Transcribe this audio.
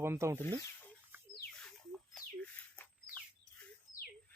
అంతా ఉంటుంది.